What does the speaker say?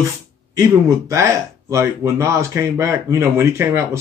Even with that, like when Nas came back, you know, when he came out with